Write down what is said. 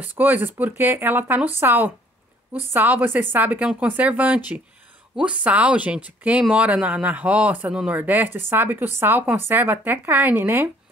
Coisas porque ela tá no sal. O sal, vocês sabem que é um conservante. O sal, gente, quem mora na roça, no Nordeste, sabe que o sal conserva até carne, né?